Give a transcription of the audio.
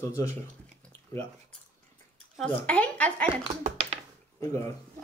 Tatsächlich. Ja. Das hängt als eine. Egal.